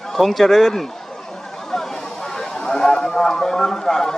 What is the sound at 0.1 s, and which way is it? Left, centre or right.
Speech, centre.